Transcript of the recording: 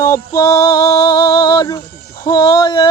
অপর হয়ে।